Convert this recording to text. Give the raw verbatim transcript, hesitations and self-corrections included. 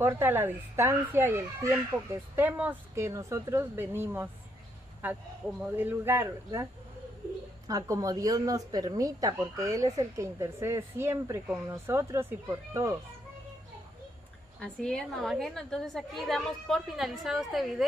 Importa la distancia y el tiempo que estemos, que nosotros venimos a como de lugar, ¿verdad? A como Dios nos permita, porque Él es el que intercede siempre con nosotros y por todos. Así es, mamá Geno. Entonces aquí damos por finalizado este video.